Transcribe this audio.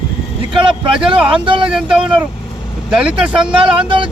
ఇక్కడ ప్రజలు ఆందోళన చెందుతూ ఉన్నారు, దళిత సంఘాలు ఆందోళన.